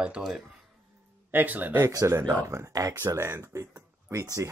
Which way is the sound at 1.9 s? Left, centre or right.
Right.